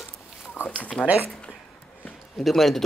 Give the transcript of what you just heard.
Goed, zet hem maar recht. En doe maar in de.